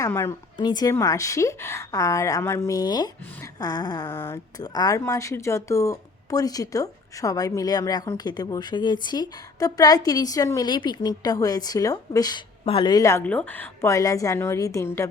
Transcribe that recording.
আমার নিজের মাসি আর আমার মেয়ে, আর মাসির যত পরিচিত সবাই মিলে আমরা এখন খেতে বসে গেছি। তো প্রায় 30 জন মিলেই পিকনিকটা হয়েছিল, বেশ ভালোই লাগলো। 1 জানুয়ারি দিনটা।